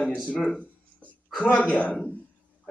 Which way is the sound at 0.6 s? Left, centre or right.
Left.